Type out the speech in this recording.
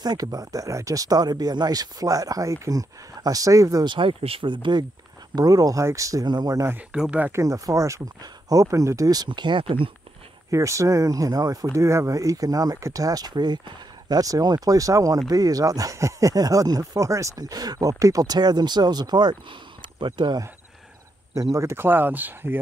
Think about that. I just thought it'd be a nice flat hike, and I saved those hikers for the big brutal hikes, you know, when I go back in the forest. We're hoping to do some camping here soon. You know, if we do have an economic catastrophe, that's the only place I want to be, is out in the forest while people tear themselves apart. But then look at the clouds.